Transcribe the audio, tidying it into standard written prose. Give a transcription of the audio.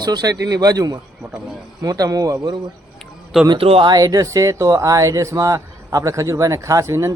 સોસાયટીની બાજુમાં, મોટા મવા, બરોબર. તો મિત્રો, આ એડ્રેસ છે, તો આ એડ્રેસમાં આપણે ખજૂરભાઈને ખાસ વિનંતી.